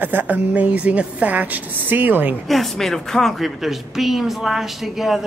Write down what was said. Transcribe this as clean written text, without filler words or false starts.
At that amazing thatched ceiling. Yes, made of concrete, but there's beams lashed together.